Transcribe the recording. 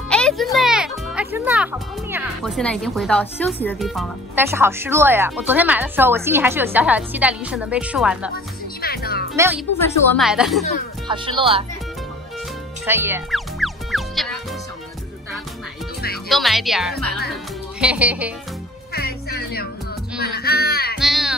哎，真的，哎，真的好聪明啊！我现在已经回到休息的地方了，但是好失落呀！我昨天买的时候，我心里还是有小小的期待，零食能被吃完的。这是你买的？没有，一部分是我买的，好失落啊！可以。大家都想的就是大家都买一点，多买点儿，买了很多，嘿嘿嘿。太善良了，充满了爱。嗯。